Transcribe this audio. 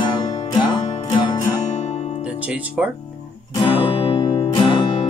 Down, down, down, up. Then change chord. Down, down.